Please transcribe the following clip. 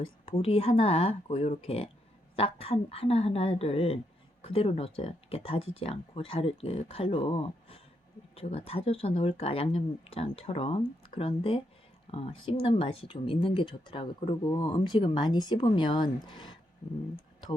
보리 하나하고 요렇게 싹 하나하나를 그대로 넣었어요. 이렇게 다지지 않고 칼로 제가 다져서 넣을까 양념장처럼. 그런데 씹는 맛이 좀 있는 게 좋더라고요. 그리고 음식은 많이 씹으면 더.